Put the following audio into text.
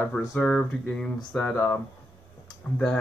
I've reserved, games that